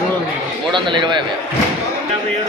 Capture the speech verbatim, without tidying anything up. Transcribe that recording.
మూడు వందల ఇరవై.